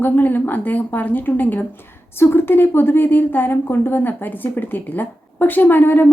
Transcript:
അദ്ദേഹം പറഞ്ഞിട്ടുണ്ടെങ്കിലും സുഹൃത്തിനെ പൊതുവേദിയിൽ താരം കൊണ്ടുവന്ന് പരിചയപ്പെടുത്തിയിട്ടില്ല. പക്ഷേ മനോരമ